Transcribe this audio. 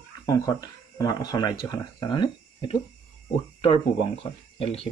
অংশত আমাৰ অসম ৰাজ্যখন আছে জানানে? এইটো উত্তৰ পূব অংশত। ইয়াত লিখিবা।